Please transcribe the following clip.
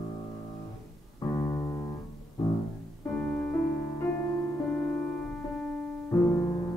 (no speech)